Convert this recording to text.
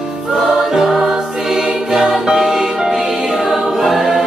For nothing can keep me away.